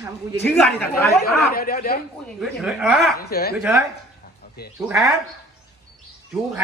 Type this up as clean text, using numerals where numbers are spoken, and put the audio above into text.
เชื่อดิแต่ถ่ายภาพ เดี๋ยว เฉยๆเออเฉย โอเค ๆชูแขน ชูแข